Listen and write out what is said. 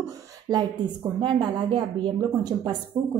Light తీసుకోండి. And అలాగే ఆ బియ్యంలో కొంచెం పసుపు,